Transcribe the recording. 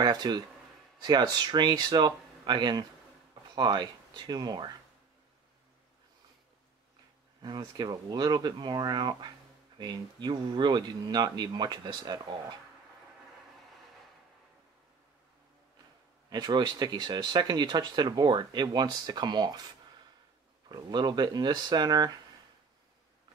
I have to see how it's stringy still? I can apply two more. And let's give a little bit more out. I mean, you really do not need much of this at all. It's really sticky, so the second you touch it to the board, it wants to come off. Put a little bit in this center.